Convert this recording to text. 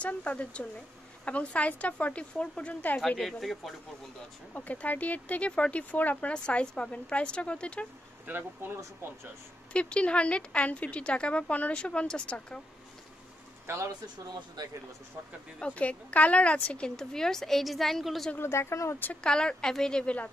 চান তাদের জন্য। এবং সাইজটা 44 পর্যন্ত অ্যাভেলেবল। 38 থেকে 44 পর্যন্ত আছে। ওকে, 38 থেকে 44 আপনারা সাইজ পাবেন। প্রাইসটা কত এটা? এটা রাখবো 1550। 1550 টাকা বা 1550 টাকা। কালার আছে, শোরুম আছে, দেখিয়ে দেবো, শর্টকাট দিয়ে দিচ্ছি। ওকে, কালার আছে কিন্তু ভিউয়ার্স, এই ডিজাইনগুলো যেগুলো দেখানো হচ্ছে কালার অ্যাভেলেবেল আছে।